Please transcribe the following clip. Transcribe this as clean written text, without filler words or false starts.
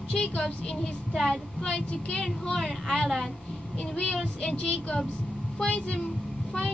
Jacobs and his dad fly to Cairnhourn Island in Wales, and Jacobs finds